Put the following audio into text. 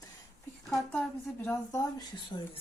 Peki kartlar bize biraz daha bir şey söylesin.